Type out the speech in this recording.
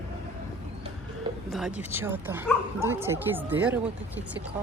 Да, дівчата, дивіться, якесь дерево таке цікаве.